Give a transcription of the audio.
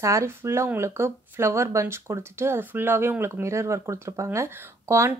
Sorry ஃபுல்லாக உங்களுக்கு flower punch கொடுத்துட்டு அது ஃபுல்லாகவே உங்களுக்கு மிரர் ஒர்க் கொடுத்துருப்பாங்க.